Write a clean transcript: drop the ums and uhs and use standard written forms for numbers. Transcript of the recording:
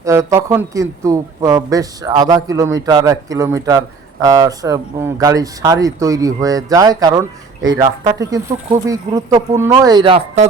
তখন কিন্তু বেশ আধা কিলোমিটার 1 কিলোমিটার গাড়ির সারি তৈরি হয়ে যায়। কারণ এই রাস্তাটি কিন্তু খুবই গুরুত্বপূর্ণ। এই রাস্তা।